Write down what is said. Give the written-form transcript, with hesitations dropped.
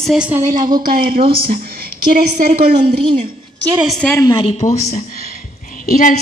Princesa de la boca de rosa, quiere ser golondrina, quiere ser mariposa, ir al